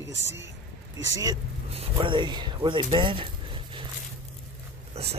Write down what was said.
You can see, you see it? Where they been? Let's